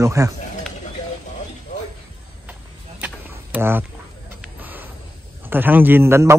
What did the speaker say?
Luôn ha. Dạ. Thắng Vinh đánh bóng.